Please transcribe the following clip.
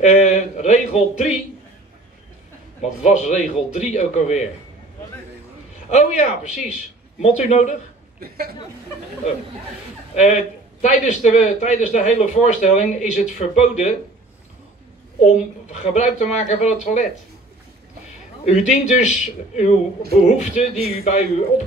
Regel 3. Wat was regel 3 ook alweer? Oh ja, precies. Mot u nodig? Oh. Tijdens de hele voorstelling is het verboden om gebruik te maken van het toilet. U dient dus uw behoeften die u bij u op.